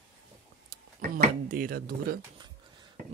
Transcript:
Madeira dura.